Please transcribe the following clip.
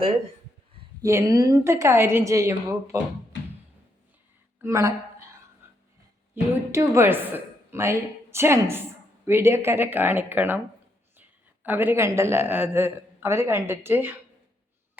എന്ത് കാര്യം ചെയ്യുമ്പോൾ ഇപ്പോൾ നമ്മളെ യൂട്യൂബേഴ്സ്, my chunks വീഡിയോക്കാരെ കാണിക്കണം. അവർ കണ്ടല്ല, അത് അവർ കണ്ടിട്ട്.